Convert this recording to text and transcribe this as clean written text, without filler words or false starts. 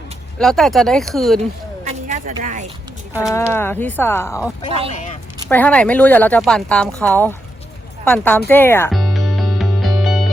แล้วแต่จะได้คืน อันนี้น่าจะได้ พี่สาว ไปทางไหนอ่ะ ไปทางไหนไม่รู้เดี๋ยวเราจะปั่นตามเขา ปั่นตามเจ้อะ